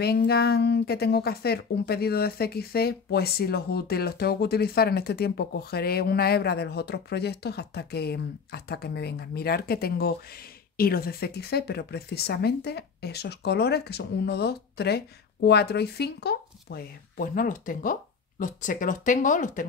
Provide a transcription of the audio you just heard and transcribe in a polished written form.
Vengan que tengo que hacer un pedido de CXC, pues si los tengo que utilizar en este tiempo, cogeré una hebra de los otros proyectos hasta que me vengan. Mirar que tengo hilos de CXC, pero precisamente esos colores que son 1, 2, 3, 4 y 5, pues no los tengo. Sé que los tengo.